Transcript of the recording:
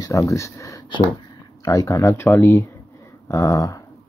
Axis. So I can actually